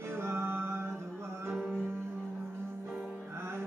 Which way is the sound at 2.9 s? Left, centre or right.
Centre.